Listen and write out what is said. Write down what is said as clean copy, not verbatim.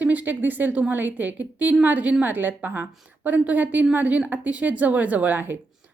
Mistake दिसेल तुम्हाला इथे की 3 मार्जिन मारल्यात पहा, परंतु ह्या 3 मार्जिन अतिशय जवळजवळ आहेत.